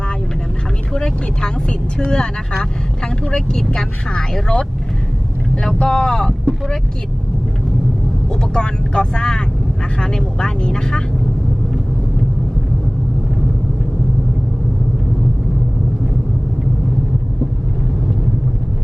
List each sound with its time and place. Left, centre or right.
0.9 s speech: centre
5.6 s speech: centre
8.3 s speech: left